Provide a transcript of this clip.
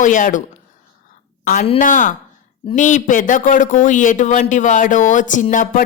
పోయాడు. అన్నా, నీ పెద్ద కొడుకు ఎటువంటి వాడో చిన్నప్పటి.